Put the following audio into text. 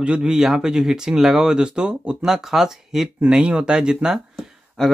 बावजूद भी यहाँ पे जो हीट सिंक लगा हुआ है दोस्तों उतना खास हीट नहीं होता है जितना अगर।